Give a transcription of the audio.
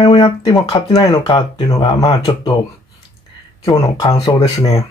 をやっても勝てないのかっていうのが、まあちょっと今日の感想ですね。